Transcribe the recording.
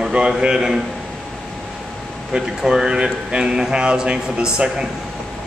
We'll go ahead and put the cord in the housing for the second.